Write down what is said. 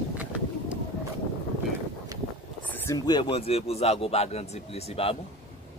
Si m priye Bondye pou zago pa grandi plis, li pa bon?